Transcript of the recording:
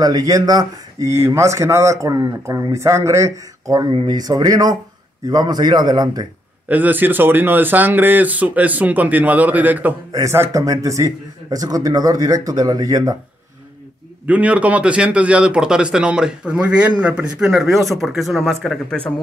La leyenda y más que nada con mi sangre, con mi sobrino, y vamos a ir adelante. Es decir, sobrino de sangre, es un continuador directo. Exactamente, sí. Es un continuador directo de la leyenda. Junior, ¿cómo te sientes ya de portar este nombre? Pues muy bien, al principio nervioso porque es una máscara que pesa mucho.